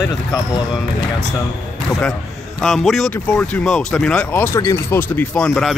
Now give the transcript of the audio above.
Played with a couple of them and against them. Okay. So. What are you looking forward to most? I mean, All-Star games are supposed to be fun, but